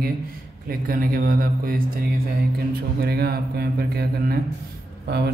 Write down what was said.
Click करने के बाद आपको इस तरीके से आइकन शो करेगा। आपको यहाँ पर क्या करना है, पावर।